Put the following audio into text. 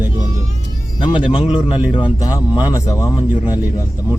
ಒಂದು ನಮ್ಮದೇ ಮಂಗಳೂರಿನಲ್ಲಿರುವಂತಹ ಮಾನಸ, ವಾಮಂಜೂರಿನಲ್ಲಿರುವಂತಹ.